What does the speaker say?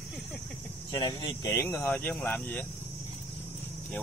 Xe này đi kiển thôi chứ không làm gì á.